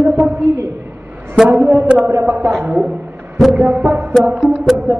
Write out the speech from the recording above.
Selepas ini, saya telah mendapat tahu terdapat suatu.